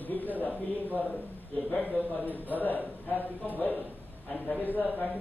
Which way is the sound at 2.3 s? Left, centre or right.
Left.